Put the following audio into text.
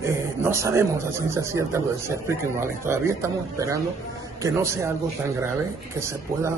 No sabemos a ciencia cierta lo de Seth freaking Rollins. Todavía estamos esperando que no sea algo tan grave que se pueda.